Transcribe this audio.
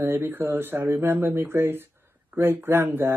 Because I remember my great-great-granddad.